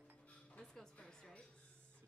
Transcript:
This goes first, right?